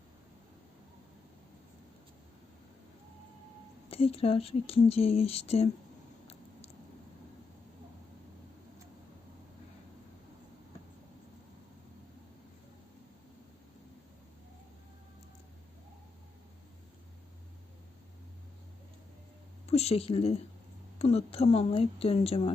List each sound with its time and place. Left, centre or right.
3.8 s speech: left
19.6 s speech: left